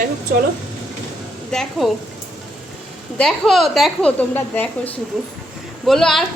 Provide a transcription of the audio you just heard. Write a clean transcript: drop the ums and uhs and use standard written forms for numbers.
যাই হোক চলো, দেখো দেখো দেখো, তোমরা দেখো শুধু। বলো আর।